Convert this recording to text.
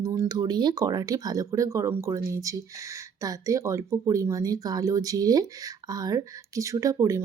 উনুন ধরিয়ে কড়াটি ভালো করে গরম করে নিয়েছি। তাতে অল্প পরিমাণে কালো জিরে আর কিছুটা পরিমাণে।